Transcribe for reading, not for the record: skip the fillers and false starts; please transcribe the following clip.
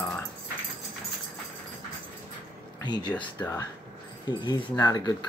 He's not a good